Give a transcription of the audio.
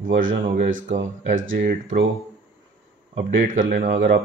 Version हो गया इसका SJ8 Pro। Update कर लेना अगर आप।